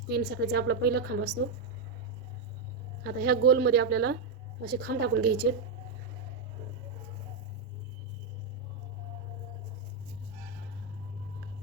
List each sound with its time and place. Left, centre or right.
0.1 s a woman's voice: right
3.0 s a woman's voice: right